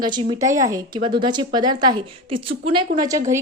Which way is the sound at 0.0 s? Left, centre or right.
Centre.